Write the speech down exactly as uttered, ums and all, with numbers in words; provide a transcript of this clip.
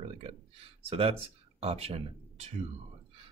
Really good. So that's option two.